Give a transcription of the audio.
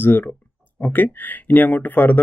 0. Okay, ഇനി അങ്ങോട്ട് further.